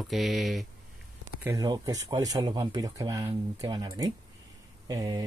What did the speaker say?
Cuáles son los vampiros que van a venir.